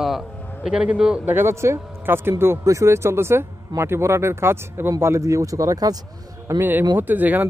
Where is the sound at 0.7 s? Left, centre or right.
Right.